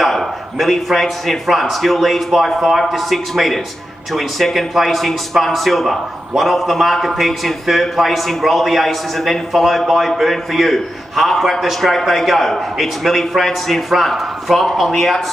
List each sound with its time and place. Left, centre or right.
0.0 s a man's voice: centre